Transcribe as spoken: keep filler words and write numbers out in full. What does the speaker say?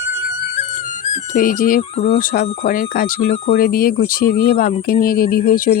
তো এই যে পুরো সব ঘরের কাজগুলো করে দিয়ে গুছিয়ে দিয়ে বাবুকে নিয়ে রেডি হয়ে চলে।